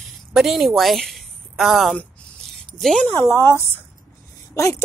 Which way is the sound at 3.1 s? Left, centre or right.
Left.